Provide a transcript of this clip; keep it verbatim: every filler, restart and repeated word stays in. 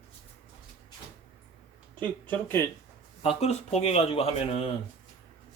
저- 저렇게 밥그릇 포개 가지고 하면은.